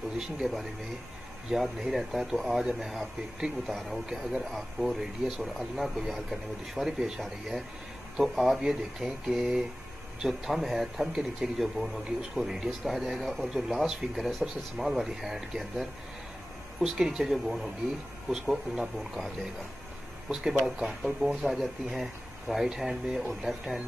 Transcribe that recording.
Position के बारे में याद नहीं रहता। तो आज मैं आपको एक ट्रिक बता रहा हूँ कि अगर आपको रेडियस और अल्ना को याद करने में दुश्वारी पेश आ रही है तो आप ये देखें कि जो थंब है, थंब के नीचे की जो बोन होगी उसको रेडियस कहा जाएगा और जो लास्ट फिंगर है सबसे स्मॉल वाली हैंड के अंदर, उसके नीचे जो बोन होगी उसको अल्ना बोन कहा जाएगा। उसके बाद कार्पल बोन्स आ जाती हैं राइट हैंड में और लेफ्ट हैंड।